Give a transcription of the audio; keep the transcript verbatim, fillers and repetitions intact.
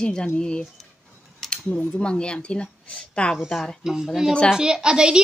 ꯆꯥꯅꯤꯡꯉꯦ ꯃꯣꯔꯣꯛꯁꯨ ꯃꯪꯉꯦ ꯌꯥꯝ ꯊꯤꯅ ꯇꯥꯕꯨ ꯇꯥꯔꯦ ꯃꯪꯕꯗ ꯃꯣꯔꯣꯛꯁꯦ ꯑꯗꯩꯗꯤ।